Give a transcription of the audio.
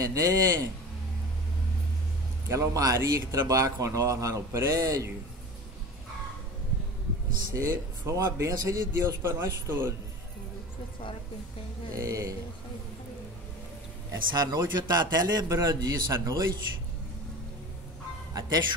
Nenê, aquela Maria que trabalha com nós lá no prédio. Você foi uma benção de Deus para nós todos. É. Essa noite eu estava até lembrando disso à noite. Até.